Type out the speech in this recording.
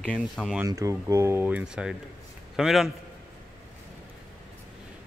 Again, someone to go inside. Samiran.